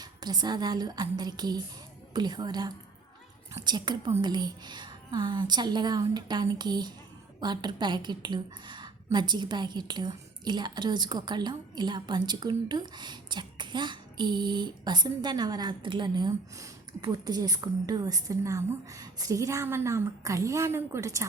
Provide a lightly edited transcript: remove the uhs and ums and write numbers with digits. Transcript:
ప్రసాదాలు అందరికీ పులిహోర, చక్కెర పొంగలి, చల్లగా ఉండటానికి వాటర్ ప్యాకెట్లు, మజ్జిగ ప్యాకెట్లు, ఇలా రోజుకొకళ్ళం ఇలా పంచుకుంటూ చక్కగా ఈ వసంత నవరాత్రులను పూర్తి చేసుకుంటూ వస్తున్నాము. శ్రీరామనామ కళ్యాణం కూడా.